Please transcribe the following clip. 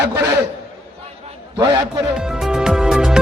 করে, দয়া করে।